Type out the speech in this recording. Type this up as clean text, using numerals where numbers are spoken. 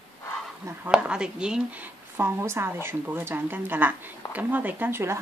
嗱，好啦，我哋已經放好晒我哋全部嘅橡筋㗎啦。咁我哋跟住咧。